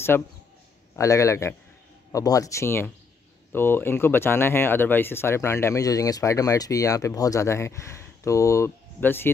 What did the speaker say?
सब अलग अलग हैं और बहुत अच्छी हैं, तो इनको बचाना है, अदरवाइज़ ये सारे प्लांट डैमेज हो जाएंगे। स्पाइडर माइट्स भी यहाँ पे बहुत ज़्यादा हैं। तो बस ये।